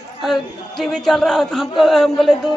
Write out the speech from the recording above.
और टीवी चल रहा है तो हमको, हम बोले 2।